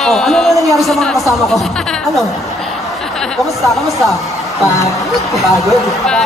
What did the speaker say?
Oh, ano na nangyari sa mga kasama ko? Ano? Kamusta? Kamusta? Pagod. Pagod.